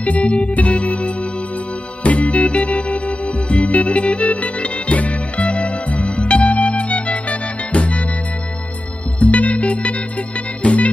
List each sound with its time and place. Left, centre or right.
0.0 s music: left
9.2 s music: left